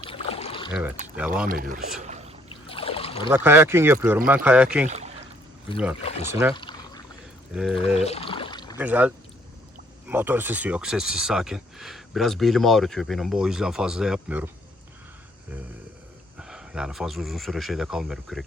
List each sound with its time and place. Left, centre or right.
0.1 s rowboat: left
1.0 s speech: centre
1.5 s speech: right
2.0 s boat: right
2.6 s boat: centre
3.2 s speech: centre
4.9 s a sound: right
6.0 s speech: left
6.5 s pour: centre
7.5 s speech: centre
7.9 s a sound: left
8.8 s speech: centre
16.4 s speech: centre